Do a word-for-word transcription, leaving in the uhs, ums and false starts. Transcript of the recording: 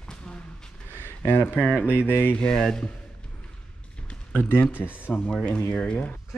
And apparently they had a dentist somewhere in the area.